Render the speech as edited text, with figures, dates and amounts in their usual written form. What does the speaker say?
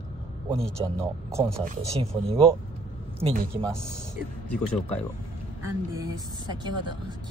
お兄ちゃんのコンサートシンフォニーを見に行きます。自己紹介を。アンです。先ほど。